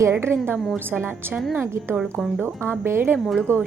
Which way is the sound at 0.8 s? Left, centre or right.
Right.